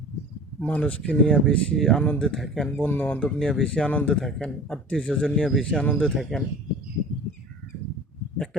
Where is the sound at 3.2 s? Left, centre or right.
Centre.